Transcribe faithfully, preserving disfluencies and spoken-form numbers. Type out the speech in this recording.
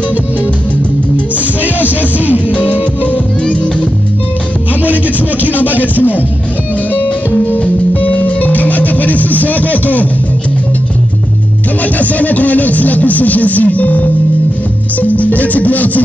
Seigneur Jésus. Amoni kitimo kina bagetimo. Kamata kwa Yesu sokoko. Kamata sokoko na la Kristo Jésus. Eti gloire.